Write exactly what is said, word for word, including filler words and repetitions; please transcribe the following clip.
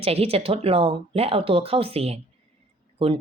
ใจที่จะทดลองและเอาตัวเข้าเสี่ยง คุณ